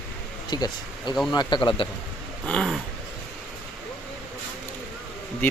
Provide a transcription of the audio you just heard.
ঠিক আছে, হালকা অন্য একটা কালার দেখো।